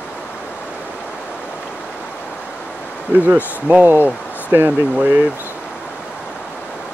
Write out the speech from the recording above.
These are small standing waves.